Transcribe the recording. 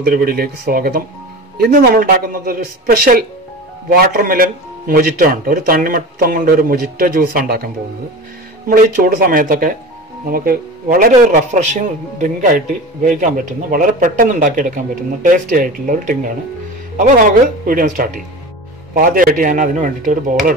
പുതിയ വീഡിയോയിലേക്ക് സ്വാഗതം. ഇന്ന് നമ്മൾ ഉണ്ടാക്കുന്നത് ഒരു special watermelon mojito ആണ്. ഒരു തണ്ണിമത്തം കൊണ്ട് ഒരു മൊജിറ്റോ ജ്യൂസ് ഉണ്ടാക്കാൻ പോകുന്നത്. നമ്മൾ ഈ ചൂട് സമയത്തൊക്കെ നമുക്ക് വളരെ റിഫ്രഷിങ് ഡ്രിങ്കായിട്ട് ഉപയോഗിക്കാൻ പറ്റുന്ന, വളരെ പെട്ടെന്ന് ഉണ്ടാക്കിയെടുക്കാൻ പറ്റുന്ന ടേസ്റ്റി ആയിട്ടുള്ള ഒരു ഡ്രിങ്കാണ്. അപ്പോൾ നമുക്ക് വീഡിയോ സ്റ്റാർട്ട് ചെയ്യാം. അപ്പോൾ ആദ്യമായിട്ട് ഞാൻ അതിന് വേണ്ടിയിട്ട് ഒരു ബൗൾ.